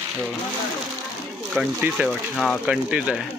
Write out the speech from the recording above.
हो. कंटीच आहे वाटतं. हां, कंटीच आहे.